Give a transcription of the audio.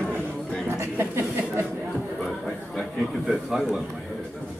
But I can't get that title out of my head.